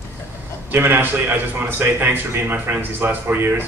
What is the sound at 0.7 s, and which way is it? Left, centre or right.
A man's voice, right.